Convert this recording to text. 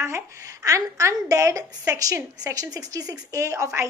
है। And undead section, section 66A of.